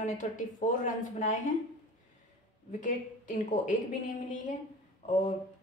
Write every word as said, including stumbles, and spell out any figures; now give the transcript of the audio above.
उन्होंने thirty four run बनाए हैं, विकेट इनको एक भी नहीं मिली है और।